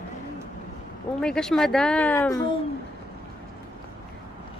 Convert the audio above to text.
Oh my gosh, madam. Home.